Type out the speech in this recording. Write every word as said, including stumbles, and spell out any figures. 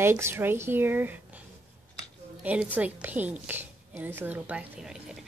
Legs right here, and it's like pink, and it's a little black thing right there.